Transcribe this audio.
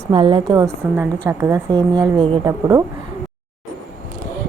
Smell అయితే వస్తుందండి చక్కగా సేమియాలు వేగేటప్పుడు.